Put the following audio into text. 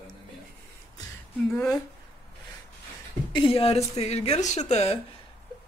Namie. Nu. Jaris tai išgirs šitą.